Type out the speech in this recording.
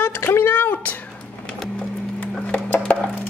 Not coming out.